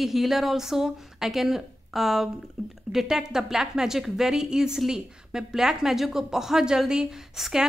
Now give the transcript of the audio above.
Healer also. I can detect the black magic very easily. मैं black magic को बहुत जल्दी scan.